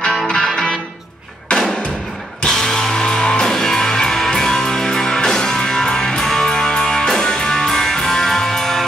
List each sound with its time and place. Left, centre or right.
0.5 s music: centre